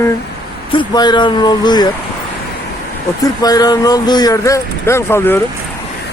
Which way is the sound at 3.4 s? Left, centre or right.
Centre.